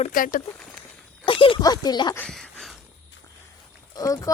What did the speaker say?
കൊടുക്കട്ടത് പറ്റില്ല.